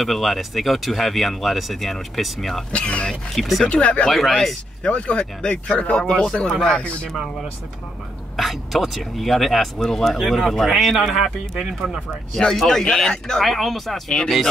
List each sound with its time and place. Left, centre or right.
0.0 s speech: centre
2.7 s speech: centre
3.3 s speech: centre
3.6 s speech: left
4.1 s speech: centre
4.8 s speech: centre
7.1 s speech: centre
12.4 s speech: centre
13.5 s speech: centre